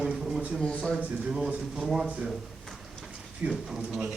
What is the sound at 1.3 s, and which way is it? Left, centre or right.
Speech, centre.